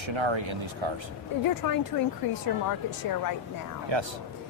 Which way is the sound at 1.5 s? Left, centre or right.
Left.